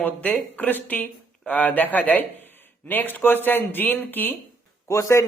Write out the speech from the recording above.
মধ্যে ক্রিস্টি দেখা যায়। নেক্সট কোশ্চেন, জিন কি? কোষের